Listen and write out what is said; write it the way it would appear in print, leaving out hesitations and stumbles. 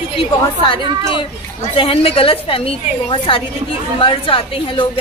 कि बहुत सारे उनके जहन में गलत फहमी बहुत सारी थी कि मर जाते हैं लोग।